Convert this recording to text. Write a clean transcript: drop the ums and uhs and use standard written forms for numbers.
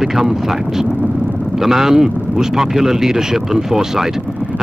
Become fact. The man whose popular leadership and foresight